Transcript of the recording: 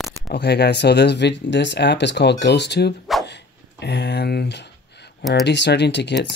Okay guys, so this app is called GhostTube, and we're already starting to get